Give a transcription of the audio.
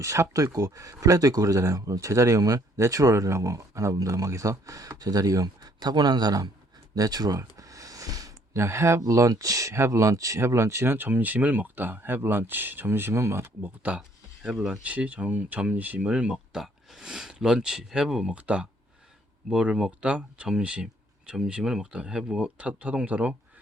sharp도 있고 flat도 있고 그러잖아요. 그럼 제자리음을 natural이라고 하나 봅니다. 음악에서 제자리음, 타고난 사람, natural. 그냥 have lunch, have lunch, have lunch는 점심을 먹다. have lunch, 점심을 먹다. have lunch, 점심을 먹다. lunch, have 먹다. 뭐를 먹다? 점심. 점심을 먹다. have 타동사로.